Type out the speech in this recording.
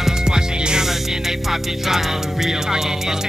Squashing yellow, then they pop the drop. Real motherfucker.